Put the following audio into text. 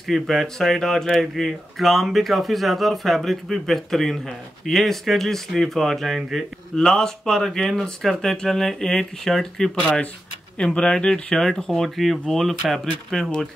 की back side आ जाएगी। काम भी काफी ज्यादा और फैब्रिक भी बेहतरीन है। ये इसके लिए स्लीव आ जाएंगे। लास्ट पर अगेन करते चलें, एक शर्ट की price embroidered shirt होगी, वोल फैब्रिक पे होगी।